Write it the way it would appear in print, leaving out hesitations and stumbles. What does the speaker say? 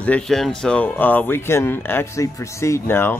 Position, so we can actually proceed now.